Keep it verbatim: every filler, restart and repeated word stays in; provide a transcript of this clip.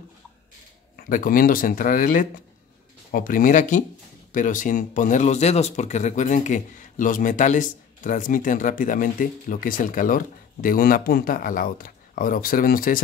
Recomiendo centrar el L E D, oprimir aquí, pero sin poner los dedos, porque recuerden que los metales transmiten rápidamente lo que es el calor de una punta a la otra. Ahora observen ustedes.